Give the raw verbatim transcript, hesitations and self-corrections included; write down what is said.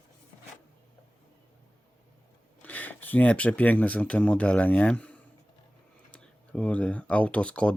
Nie, przepiękne są te modele, nie? Kurde, auto Skoda.